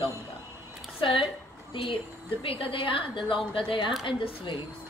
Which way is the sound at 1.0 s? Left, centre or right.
Left.